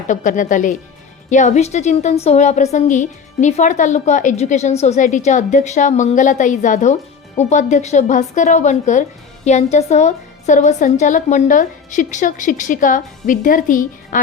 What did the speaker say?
वाटप करण्यात आले. या अभिष्टचिंतन सोहळा प्रसंगी निफाड तालुका एज्युकेशन सोसायटीच्या अध्यक्षा मंगलाताई जाधव, उपाध्यक्ष भास्करराव बनकर यांच्यासह सर्व संचालक मंडळ, शिक्षक, शिक्षिका, विद्यार्थी.